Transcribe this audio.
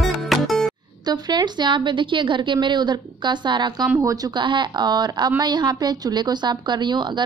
तो फ्रेंड्स यहाँ पे देखिए घर के मेरे उधर का सारा काम हो चुका है और अब मैं यहाँ पे चूल्हे को साफ़ कर रही हूँ। अगर